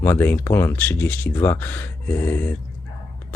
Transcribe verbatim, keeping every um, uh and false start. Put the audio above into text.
Made in Poland trzydzieści dwa.